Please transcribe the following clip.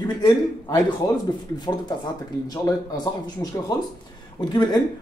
ال N عادي خالص بالفرض بتاع سعادتك اللي ان شاء الله يبقى صح، مفيش مشكلة خالص، وتجيب ال N.